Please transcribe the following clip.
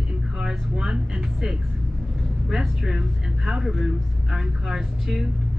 In cars 1 and 6. Restrooms and powder rooms are in cars 2,